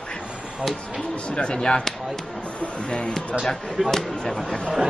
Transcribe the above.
はい。 2200。はい。 2600。2800。